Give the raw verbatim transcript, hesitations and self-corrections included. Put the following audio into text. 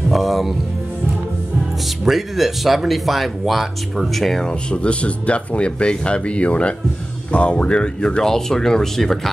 Um, it's rated at seventy-five watts per channel, so this is definitely a big, heavy unit. Uh, we're gonna, you're also gonna receive a copy.